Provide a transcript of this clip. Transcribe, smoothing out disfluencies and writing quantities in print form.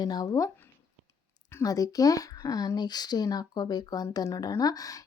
ನಾವು ಅದಕ್ಕೆ ನೆಕ್ಸ್ಟ್ ಏನು ಹಾಕ್ಕೋಬೇಕು ಅಂತ ನೋಡೋಣ.